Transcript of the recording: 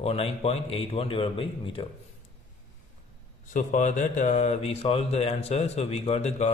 9.81 divided by meter. So for that we solved the answer. So we got the